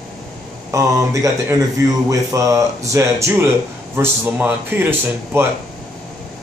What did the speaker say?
They got the interview with Zab Judah versus Lamont Peterson, but